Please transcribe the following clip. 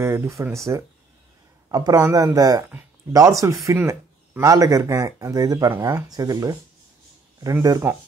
Difference. அப்புறம் வந்து அந்த டார்சல் ஃபின் மேலே இருக்க அந்த இது பாருங்கள், செதில் ரெண்டு இருக்கும்.